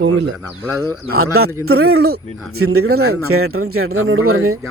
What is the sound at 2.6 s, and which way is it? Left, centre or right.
A man's voice, right.